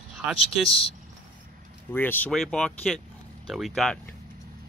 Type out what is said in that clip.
Hotchkis rear sway bar kit that we got.